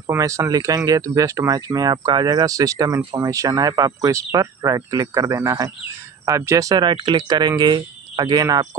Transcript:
Information लिखेंगे तो best match में आपका आ जाएगा system information app. आपको इस पर राइट क्लिक कर देना है। आप जैसे राइट क्लिक करेंगे अगेन आपको।